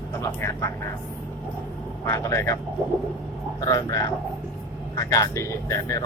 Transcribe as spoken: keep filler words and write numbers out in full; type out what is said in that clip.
สำหรับงานปากน้ำมากันเลยครับ เริ่มแล้ว อากาศดีแดดไม่ร้อน.